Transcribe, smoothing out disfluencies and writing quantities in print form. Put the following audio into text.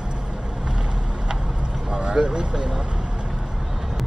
All right. Good resale, man.